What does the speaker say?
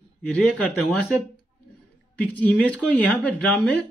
रे करता है, वहाँ से इमेज को यहाँ पे ड्रम में।